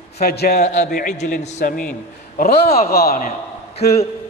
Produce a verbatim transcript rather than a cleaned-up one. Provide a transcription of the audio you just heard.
ฟะจาอะบิอิจลินซะมีนรากาเนี่ยคือ